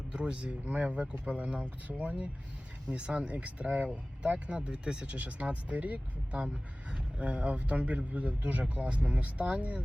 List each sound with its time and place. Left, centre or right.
0.1 s a man's voice: right
5.1 s a man's voice: right